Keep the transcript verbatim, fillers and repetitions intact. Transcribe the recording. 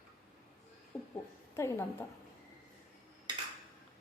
ఉప్పు తగినంత.